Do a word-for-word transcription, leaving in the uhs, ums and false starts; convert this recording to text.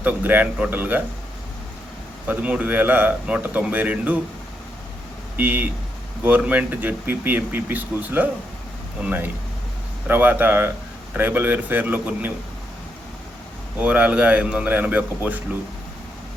మొత్తం గ్రాండ్ టోటల్గా పదమూడు వేల నూట తొంభై రెండు ఈ government ZPP, MPP స్కూల్స్లో ఉన్నాయి. తర్వాత ట్రైబల్ వెల్ఫేర్లో కొన్ని ఓవరాల్గా ఎనిమిది వందల ఎనభై ఒక్క పోస్టులు.